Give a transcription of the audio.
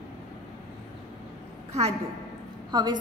ખાધું. હવે.